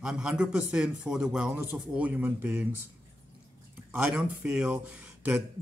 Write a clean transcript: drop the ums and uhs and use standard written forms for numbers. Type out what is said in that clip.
I'm 100% for the wellness of all human beings. I don't feel that